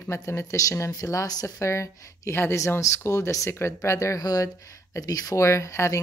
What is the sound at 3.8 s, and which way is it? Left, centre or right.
Speech, left.